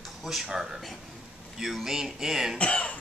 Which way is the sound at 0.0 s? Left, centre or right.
Centre.